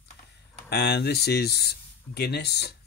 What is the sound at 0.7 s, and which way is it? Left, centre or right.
Speech, left.